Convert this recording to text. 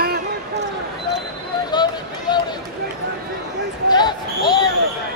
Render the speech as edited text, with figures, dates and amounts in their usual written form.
Reloading, reloading. Yes, hard.